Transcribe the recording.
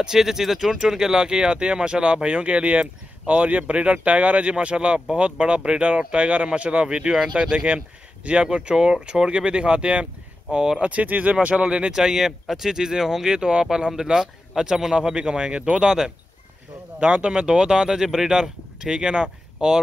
अच्छी अच्छी चीज़ें चुन चुन के ला के आते हैं माशाल्लाह आप भाइयों के लिए। और ये ब्रीडर टाइगर है जी माशाल्लाह, बहुत बड़ा ब्रीडर और टाइगर है माशाल्लाह। वीडियो एंड तक देखें जी, आपको छोड़ के भी दिखाते हैं। और अच्छी चीज़ें माशाल्लाह लेनी चाहिए, अच्छी चीज़ें होंगी तो आप अल्हम्दुलिल्लाह अच्छा मुनाफा भी कमाएंगे। दो दांत है, दांतों में दो दांत है जी ब्रीडर, ठीक है ना। और।